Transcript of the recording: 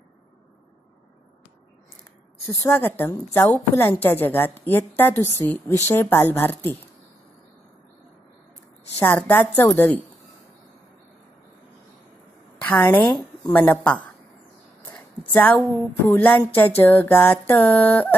सुस्वागतम. जाऊ फुलांच्या जगात, इयत्ता दुसरी, विषय बालभारती. शारदा चौधरी, ठाणे मनपा. जाऊ फुलांच्या जगात.